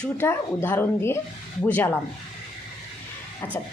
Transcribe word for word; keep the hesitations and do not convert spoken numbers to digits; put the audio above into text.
কিছুটা উদাহরণ দিয়ে বুঝালাম। আচ্ছা।